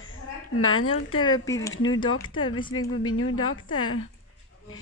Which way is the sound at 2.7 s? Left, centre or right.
Left.